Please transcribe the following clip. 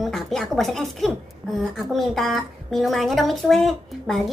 Tapi aku bosan es krim. Aku minta minumannya dong, Mixue. Bagi.